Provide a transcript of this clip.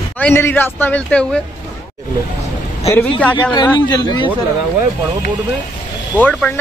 Finally रास्ता मिलते हुए। फिर भी क्या क्या ट्रेनिंग चल रही है सर? लगा हुआ है, पढ़ो बोर्ड में। बोर्ड पढ़ने।